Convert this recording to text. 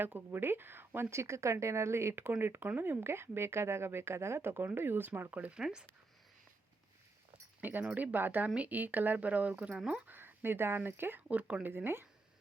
ಹೋಗ್ಬಿಡಿ. ಒಂದು ಚಿಕ್ಕ ಕಂಟೈನರಲ್ಲಿ ಇಟ್ಕೊಂಡು ಇಟ್ಕೊಂಡು ನಿಮಗೆ ಬೇಕಾದಾಗ ಬೇಕಾದಾಗ ತೊಗೊಂಡು ಯೂಸ್ ಮಾಡ್ಕೊಳ್ಳಿ ಫ್ರೆಂಡ್ಸ್. ಈಗ ನೋಡಿ, ಬಾದಾಮಿ ಈ ಕಲರ್ ಬರೋವರೆಗೂ ನಾನು ನಿಧಾನಕ್ಕೆ ಹುರ್ಕೊಂಡಿದ್ದೀನಿ.